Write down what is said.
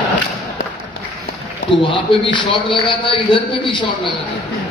तो वहां पे भी शॉट लगा था, इधर पे भी शॉट लगा था।